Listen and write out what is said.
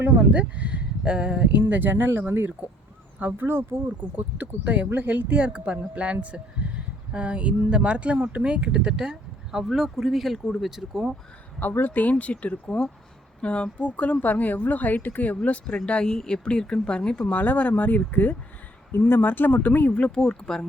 வந்து இந்த ஜன்னலில் வந்து இருக்கும். அவ்வளோ பூ இருக்கும், கொத்து கொத்தாக. எவ்வளோ ஹெல்த்தியாக இருக்குது பாருங்கள் பிளான்ட்ஸு. இந்த மரத்தில் மட்டுமே கிட்டத்தட்ட அவ்வளோ குருவிகள் கூடு வச்சுருக்கோம், அவ்வளோ தேன் சிட்டு இருக்கும். பூக்களும் பாருங்கள் எவ்வளோ ஹைட்டுக்கு எவ்வளோ ஸ்ப்ரெட் ஆகி எப்படி இருக்குன்னு பாருங்கள். இப்போ மழை வர மாதிரி இருக்குது. இந்த மரத்தில் மட்டுமே இவ்வளோ பூ இருக்குது பாருங்கள்.